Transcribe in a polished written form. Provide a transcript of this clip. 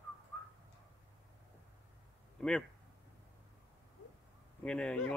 Come here. You.